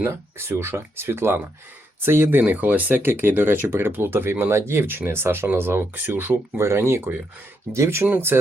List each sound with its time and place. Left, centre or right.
0.0 s speech: right
2.5 s speech: right
7.7 s speech: right
8.3 s speech: right